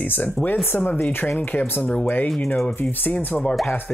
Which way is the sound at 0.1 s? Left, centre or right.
Left.